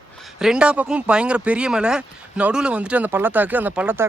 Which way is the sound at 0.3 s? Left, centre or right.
Centre.